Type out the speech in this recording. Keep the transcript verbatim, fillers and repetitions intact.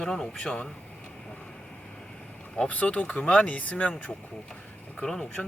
옵션, 없어도 그만 있으면 좋고 그런 옵션.